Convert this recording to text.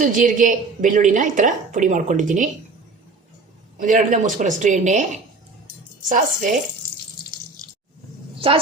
ಜೀರಿಗೆ, ಬೆಳ್ಳುಳ್ಳಿನ ಈ ಥರ ಪುಡಿ ಮಾಡ್ಕೊಂಡಿದ್ದೀನಿ. 1-2ರಿಂದ 3 ಸ್ಪೂನಷ್ಟು ಎಣ್ಣೆ, ಸಾಸಿವೆ.